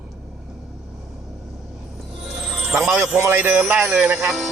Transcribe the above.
บางเบาจากพวงมาลัยเดิมได้เลยนะครับ